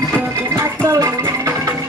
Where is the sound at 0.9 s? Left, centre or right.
Right.